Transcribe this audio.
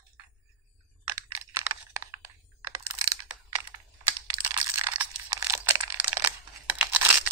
(no speech)